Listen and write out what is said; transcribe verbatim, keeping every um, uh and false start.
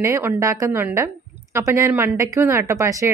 ഉണ്ടാക്കുന്നുണ്ട്. അപ്പം ഞാൻ മണ്ടയ്ക്കൂന്ന് കേട്ടോ പശ.